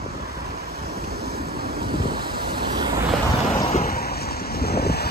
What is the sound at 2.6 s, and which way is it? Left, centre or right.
Vehicle, centre.